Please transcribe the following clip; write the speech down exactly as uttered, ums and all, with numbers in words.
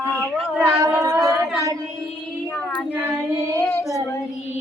Ravan Jnaneshwari.